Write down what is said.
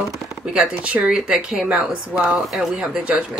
We got the Chariot that came out as well, and we have the Judgment.